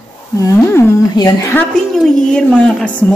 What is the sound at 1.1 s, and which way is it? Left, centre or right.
Speech, left.